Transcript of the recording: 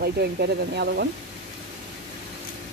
Doing better than the other one.